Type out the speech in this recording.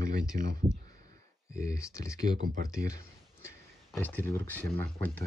2021, les quiero compartir este libro que se llama Cuento.